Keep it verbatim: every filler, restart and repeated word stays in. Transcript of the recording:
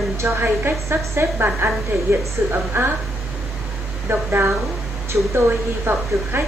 Cho hay cách sắp xếp bàn ăn thể hiện sự ấm áp, độc đáo. Chúng tôi hy vọng thực khách.